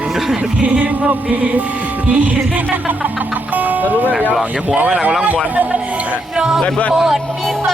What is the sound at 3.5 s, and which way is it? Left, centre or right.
Music, right.